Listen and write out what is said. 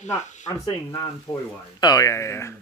Not, I'm saying non-toy wise. Oh, yeah.